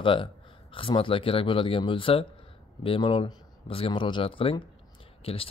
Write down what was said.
Xizmatlar kerak bo'ladigan bo'lsa, bemalol bizga murojaat qiling. Kelishtirib.